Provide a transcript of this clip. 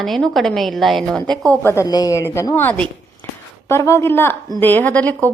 ನಾನೇನೂ ಕಡಿಮೆ ಇಲ್ಲ ಎನ್ನುವಂತೆ ಕೋಪದಲ್ಲೇ ಹೇಳಿದನು ಆದಿ. ಪರವಾಗಿಲ್ಲ, ದೇಹದಲ್ಲಿ ಕೊಬ್ಬು.